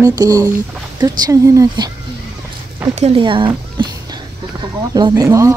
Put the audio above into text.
Mẹ thì tốt chăng thế này kìa. Cái kia là lo mẹ nói.